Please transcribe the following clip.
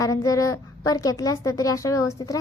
कारण जर परक्यातल्या असत्या तरी अशा व्यवस्थित.